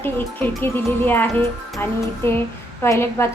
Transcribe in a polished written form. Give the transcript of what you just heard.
एक खिडकी दिलेली आहे आणि इथे टॉयलेट बाथरूम.